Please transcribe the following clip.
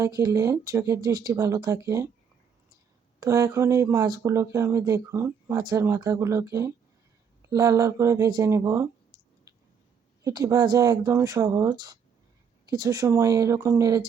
খেলে চোখের দৃষ্টি ভালো থাকে। তো এখন এই মাছগুলোকে আমি দেখুন, মাছের মাথাগুলোকে লাল লাল করে ভেজে নেব। এটি ভাজা একদম সহজ। কিছু সময় এরকম নেড়ে।